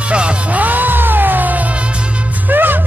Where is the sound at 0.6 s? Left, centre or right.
Right.